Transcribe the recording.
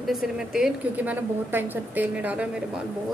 अपने सिर में तेल, क्योंकि मैंने बहुत टाइम से तेल नहीं डाला, मेरे बाल बहुत।